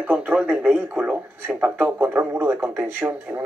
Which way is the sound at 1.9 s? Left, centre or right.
Right.